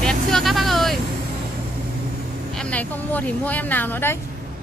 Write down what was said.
Đẹp chưa các bác ơi? Em này không mua thì mua em nào nữa đây.